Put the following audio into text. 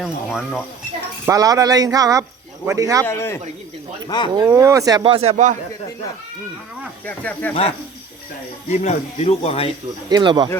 หอนเนาะ ปลาเราได้อะไรกินข้าวครับสวัสดีครับ มา โอ้แสบบ่แสบบ่ มา ยิ้มแล้วสิลูกว่าให้ อิ่มแล้วบ่